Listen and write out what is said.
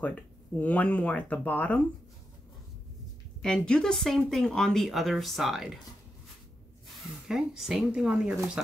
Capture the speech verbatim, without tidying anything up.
Put one more at the bottom and do the same thing on the other side. Okay, same thing on the other side.